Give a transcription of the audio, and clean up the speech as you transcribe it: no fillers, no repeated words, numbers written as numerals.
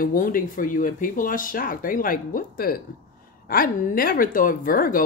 Wounding for you, and people are shocked. They like, what the? I never thought Virgo.